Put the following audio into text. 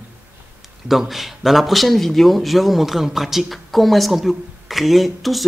Donc, dans la prochaine vidéo, je vais vous montrer en pratique comment est-ce qu'on peut créer tout ce